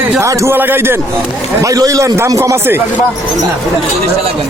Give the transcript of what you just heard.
হ্যাঁ, ঠুয়া লাগাই দেন ভাই, লইলেন, দাম কম আছে।